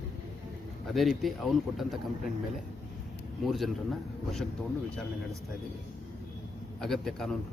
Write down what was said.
ಅದೇ ರೀತಿ ಅವನು ಕೊಟ್ಟಂಥ ಕಂಪ್ಲೇಂಟ್ ಮೇಲೆ ಮೂರು ಜನರನ್ನು ವಶಕ್ಕೆ ತೊಗೊಂಡು ವಿಚಾರಣೆ ನಡೆಸ್ತಾ ಇದ್ದೀವಿ. ಅಗತ್ಯ ಕಾನೂನು.